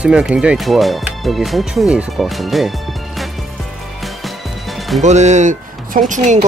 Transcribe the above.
있으면 굉장히 좋아요. 여기 성충이 있을 것 같은데 이거는 성충인 것.